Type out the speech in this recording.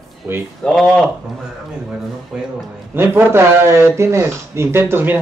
Güey. No. No mames, güey, no puedo, güey. No importa, tienes intentos, mira.